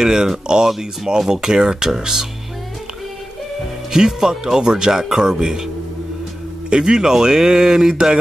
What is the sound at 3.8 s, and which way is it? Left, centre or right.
Speech, centre.